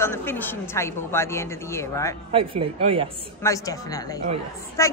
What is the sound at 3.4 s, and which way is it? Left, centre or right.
A woman's voice, centre.